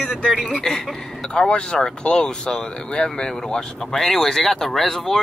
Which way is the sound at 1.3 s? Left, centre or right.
Centre.